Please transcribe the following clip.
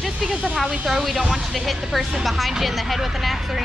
Just because of how we throw, we don't want you to hit the person behind you in the head with an axe or